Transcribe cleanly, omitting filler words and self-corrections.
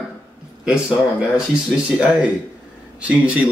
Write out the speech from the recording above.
This song, guys. She.